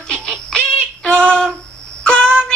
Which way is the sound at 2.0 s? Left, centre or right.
Centre.